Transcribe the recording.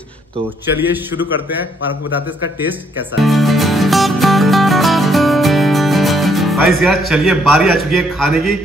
तो चलिए शुरू करते हैं और आपको बताते हैं इसका टेस्ट कैसा है। भाई यार चलिए बारी आ चुकी है खाने की।